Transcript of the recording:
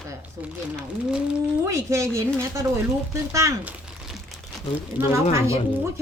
ก็สูงเย็นมาอุ้ยแค่เห็นแม้ตะโดยลูกตึ้งตั้ง มาเล้าขาเห็ดอุ้ย